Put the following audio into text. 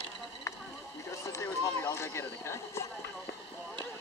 You go sit there with mommy, I'll go get it, okay?